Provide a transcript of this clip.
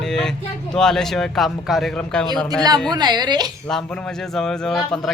आणि तो आल्याशिवाय काम कार्यक्रम काय होणार नाही. लांबून आहे रे. लांबून म्हणजे जवळजवळ 15.